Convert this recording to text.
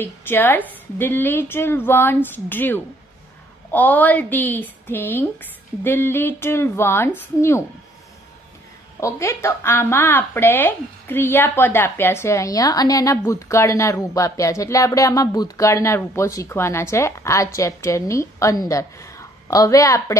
Pictures the little ones drew. All these things the little ones knew. Okay, તો આમાં આપણે ક્રિયાપદ આપ્યા છે અહીંયા અને એના ભૂતકાળના રૂપ આપ્યા છે, એટલે આપણે આમાં ભૂતકાળના રૂપો શીખવાના છે આ ચેપ્ટરની અંદર. હવે આપણે